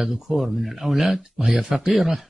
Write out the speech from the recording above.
ذكور من الأولاد وهي فقيرة.